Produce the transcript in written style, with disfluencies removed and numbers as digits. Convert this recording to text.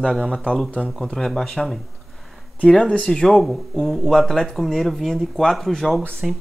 Da Gama está lutando contra o rebaixamento. Tirando esse jogo, o Atlético Mineiro vinha de 4 jogos sem